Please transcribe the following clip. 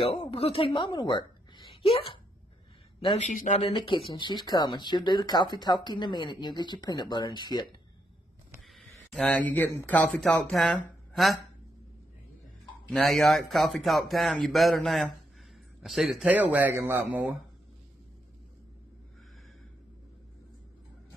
We're going to take Mama to work. Yeah. No, she's not in the kitchen. She's coming. She'll do the coffee talk in a minute. You'll get your peanut butter and shit. You getting coffee talk time? Huh? Now you all right, coffee talk time. You better now. I see the tail wagging a lot more.